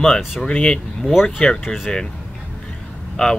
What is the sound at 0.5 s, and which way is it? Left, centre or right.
Speech, left.